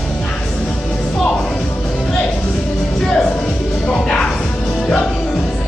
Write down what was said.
9, 4, 3, 2, go down. Yep.